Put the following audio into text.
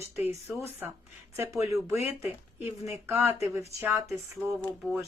Ісуса – це полюбити і вникати, вивчати Слово Боже.